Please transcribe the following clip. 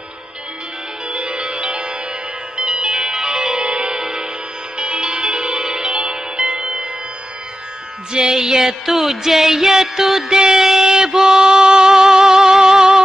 जयतु जयतु देवो।